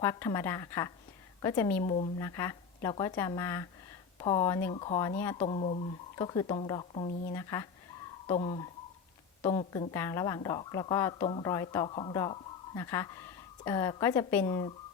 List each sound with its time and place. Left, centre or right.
0.0 s a woman's voice: centre